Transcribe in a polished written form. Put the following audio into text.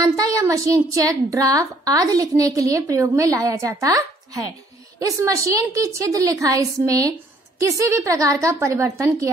यह machine check, draft आदि लिखने के लिए प्रयोग में लाया जाता है। इस मशीन की छिद्र लिखाई में किसी भी प्रकार का परिवर्तन किया।